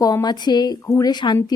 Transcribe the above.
কম আছে, ঘুরে শান্তি।